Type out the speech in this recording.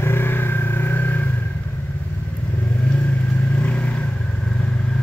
(no speech)